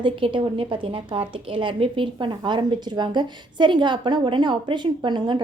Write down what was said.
அது கேட்ட உடனே பார்த்தீங்கன்னா கார்த்திக் எல்லாருமே ஃபீல் பண்ண ஆரம்பிச்சிருவாங்க. சரிங்க, அப்போனா உடனே ஆப்ரேஷன் பண்ணுங்கன்ற.